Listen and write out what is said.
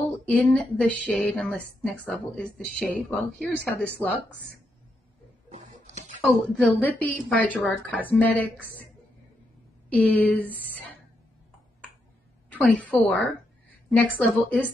In the shade, unless Next Level is the shade. Well, here's how this looks. Oh, the Lippie by Gerard Cosmetics is 24. Next Level is